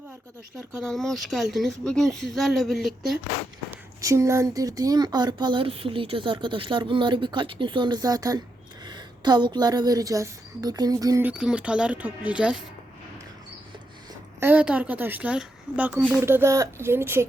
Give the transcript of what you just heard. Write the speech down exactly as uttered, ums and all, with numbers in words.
Arkadaşlar, kanalıma hoş geldiniz. Bugün sizlerle birlikte çimlendirdiğim arpaları sulayacağız arkadaşlar. Bunları birkaç gün sonra zaten tavuklara vereceğiz. Bugün günlük yumurtaları toplayacağız. Evet arkadaşlar, bakın burada da yeni çek.